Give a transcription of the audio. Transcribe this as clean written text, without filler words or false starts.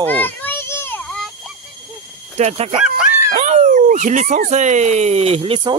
Te taka. Au, hili songse, hili song.